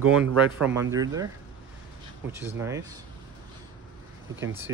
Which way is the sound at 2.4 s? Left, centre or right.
Centre.